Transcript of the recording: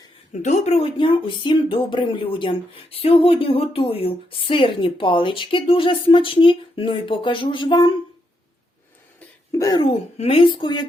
Доброго дня усім добрим людям! Сьогодні готую сирні палички, дуже смачні, ну і покажу ж вам. Беру миску, в